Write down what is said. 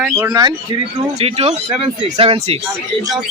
49 32 32 76। 76। এইটা।